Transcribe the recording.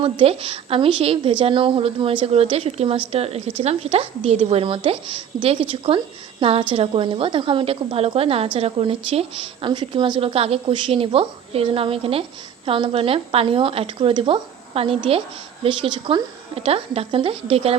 মধ্যে আমি সেই ভেজানো হলুদ মরিচের গুঁড়োতে শুটকি মাছটা রেখেছিলাম সেটা দিয়ে দেবো। এর মধ্যে দিয়ে কিছুক্ষণ নাড়াচাড়া করে নেবো। দেখো আমি এটা খুব ভালো করে নাড়াচাড়া করে নিচ্ছি। আমি শুটকি মাছগুলোকে আগে কষিয়ে নেব, সেই জন্য আমি এখানে সামান্য পরিমাণে পানিও অ্যাড করে দেবো। পানি দিয়ে বেশ কিছুক্ষণ এটা ঢাকনাতে ঢেকে।